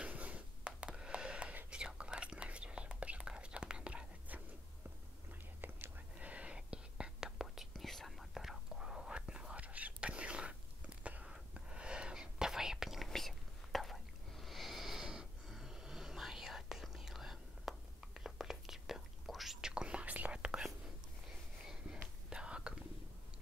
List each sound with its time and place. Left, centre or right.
0.0 s a sound: right
1.7 s whispering: centre
5.6 s whispering: right
6.1 s whispering: right; by 13.1 s centre
13.1 s whispering: centre
19.7 s whispering: right
21.6 s a sound: centre
22.3 s whispering: centre